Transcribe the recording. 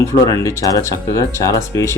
Floor అండి. చాలా చక్కగా చాలా స్పేషియస్.